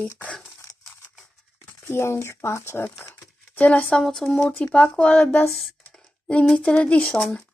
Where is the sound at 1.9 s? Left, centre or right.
Left.